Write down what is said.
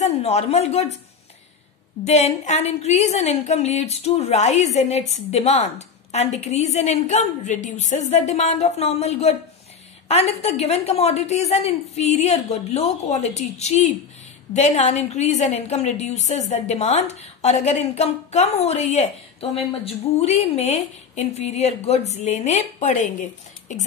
A normal goods, then an increase in income leads to rise in its demand and decrease in income reduces the demand of normal good. And if the given commodity is an inferior good, low quality, cheap, then an increase in income reduces the demand. और अगर income कम हो रही है तो हमें मजबूरी में inferior goods लेने पड़ेंगे।